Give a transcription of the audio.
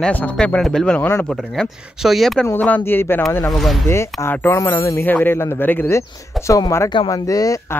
Subscribe பண்ணிட்டு bell button on போட்டுருங்க. So April 1ஆம் தேதி பேரை வந்து நமக்கு வந்து டோர்னமெண்ட் வந்து மிக விரைவில் வந்து வருகிறது. ஸோ மறக்காம வந்து.